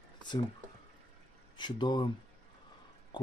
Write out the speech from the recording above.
Цим чудовим.